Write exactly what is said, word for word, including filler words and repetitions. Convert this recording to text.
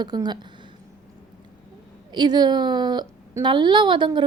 இருக்குங்க. இது நல்லா வதங்குற.